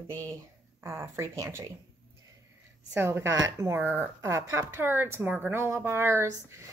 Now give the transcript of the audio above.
The free pantry. So we got more Pop-Tarts, more granola bars.